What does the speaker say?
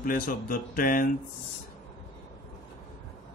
Place of the tens.